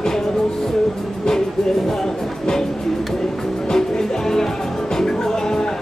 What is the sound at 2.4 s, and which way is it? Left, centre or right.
Music, centre.